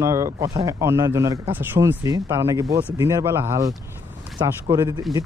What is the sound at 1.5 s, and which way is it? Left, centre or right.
Speech, right.